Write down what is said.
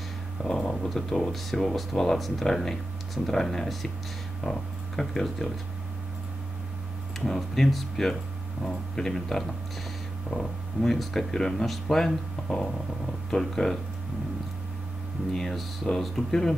Вот этого вот осевого ствола центральной оси. Как ее сделать? В принципе, элементарно. Мы скопируем наш сплайн, только не сдублируем.